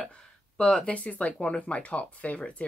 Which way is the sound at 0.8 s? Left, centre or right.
Left.